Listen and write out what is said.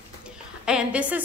And this is